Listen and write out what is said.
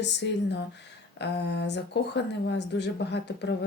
Сильно закоханий в вас, дуже багато про вас.